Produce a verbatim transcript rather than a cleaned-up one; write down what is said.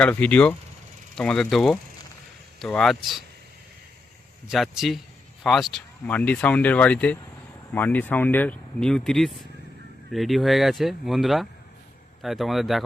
Video তোমাদের দেবো। তো আজ যাচ্ছি ফার্স্ট মান্ডি সাউন্ডের বাড়িতে। মান্ডি সাউন্ডের নিউ তিরিশ রেডি হয়ে গেছে বন্ধুরা, তাই তোমাদের দেখা।